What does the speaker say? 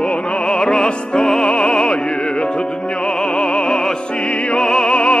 Нарастает дня сияние.